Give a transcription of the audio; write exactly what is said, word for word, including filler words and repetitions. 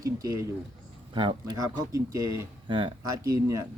กินเจอยู่ ครับ นะครับเขากินเจ ฮะ พระจีนเนี่ย